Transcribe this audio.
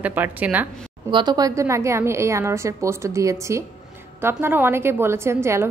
পারছি না। গত কয়েকদিন আগে আমি এই আনারসের পোস্ট দিয়েছি, তো আপনারা অনেকে বলেছেন যে অ্যালো